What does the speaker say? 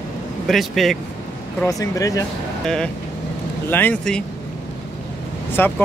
Bridge पे एक crossing bridge है, लाइन थी सब।